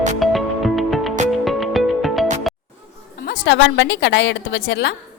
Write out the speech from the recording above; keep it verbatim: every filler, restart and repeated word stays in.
நம்ம stove on பண்ணி கடாயை எடுத்து வச்சிடலாம்.